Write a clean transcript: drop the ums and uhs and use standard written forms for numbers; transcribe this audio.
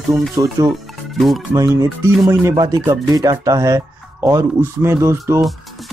तुम सोचो 2 महीने 3 महीने बाद एक अपडेट आता है और उसमें दोस्तों।